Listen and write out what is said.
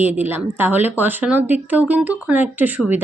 দিলাম, তাহলে কষানোর দিকটাও কিন্তু কোনো একটা সুবিধা।